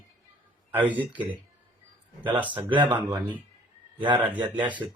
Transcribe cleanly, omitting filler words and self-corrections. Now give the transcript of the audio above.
आयोजित केले. त्याला सगळ्या बांधवांनी, या राज्यातल्या शेतकरी.